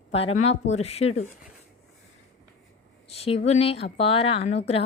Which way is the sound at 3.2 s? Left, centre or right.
Left.